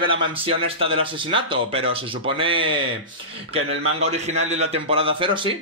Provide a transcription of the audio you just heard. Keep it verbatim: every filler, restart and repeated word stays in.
La mansión esta del asesinato, pero se supone que en el manga original de la temporada cero sí.